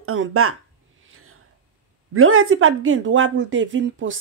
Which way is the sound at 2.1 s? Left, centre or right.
Right.